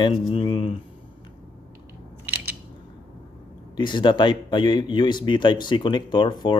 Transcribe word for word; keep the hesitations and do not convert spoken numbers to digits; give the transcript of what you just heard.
And this is the type uh, U S B type C connector for